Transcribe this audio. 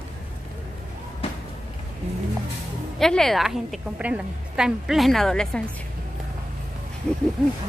Es la edad, gente, comprendan. Está en plena adolescencia.